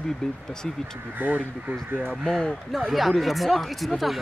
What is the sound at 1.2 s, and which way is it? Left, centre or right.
Speech, right.